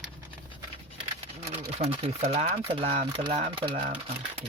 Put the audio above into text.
มันคือสลามสลามสลามสลามอ่ะ